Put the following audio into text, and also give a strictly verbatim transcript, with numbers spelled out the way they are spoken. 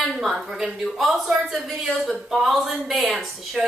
Month. We're gonna do all sorts of videos with balls and bands to show